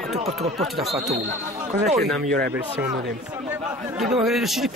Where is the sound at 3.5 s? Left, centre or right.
Centre.